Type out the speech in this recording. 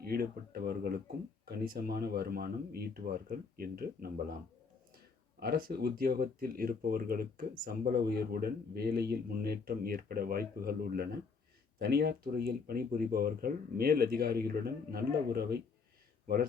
ஈடுபட்டவர்களுக்கும் கணிசமான வருமானம் ஈட்டுவார்கள் என்று நம்பலாம். அரசு உத்தியோகத்தில் இருப்பவர்களுக்கு சம்பள உயர்வுடன் வேலையில் முன்னேற்றம் ஏற்பட வாய்ப்புகள் உள்ளன. தனியார் துறையில் பணிபுரிபவர்கள் மேலதிகாரிகளுடன் நல்ல உறவை வளர்த்து.